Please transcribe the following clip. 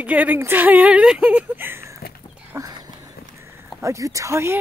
Getting tired. Are you tired?